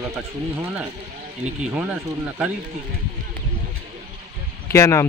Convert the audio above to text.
कछु नहीं होना है, इनकी होना सो न करी थी। क्या नाम?